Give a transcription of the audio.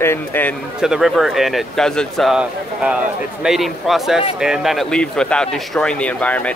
Into the river, and it does its mating process, and then it leaves without destroying the environment.